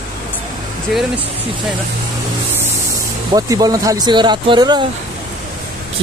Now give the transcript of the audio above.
जे गरे नि सिप छैन। बत्ती बल्न थालिसक्यो रात परेर।